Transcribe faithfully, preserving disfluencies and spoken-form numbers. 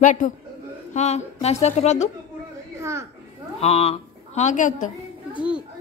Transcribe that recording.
बैठो। हाँ, नाश्ता करवा दूँ? हाँ। हाँ हाँ, क्या होता? जी।